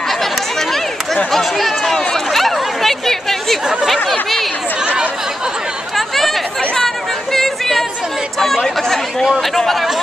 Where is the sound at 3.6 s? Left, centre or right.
Centre.